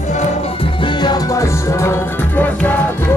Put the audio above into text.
Minha paixão.